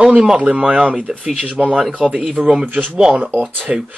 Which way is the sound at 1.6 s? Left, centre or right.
Centre.